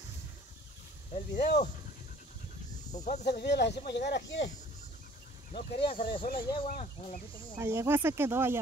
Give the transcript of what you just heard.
El video. ¿Con cuántos sacrificios las hicimos llegar aquí? No querían, se regresó la yegua. La yegua se quedó allá.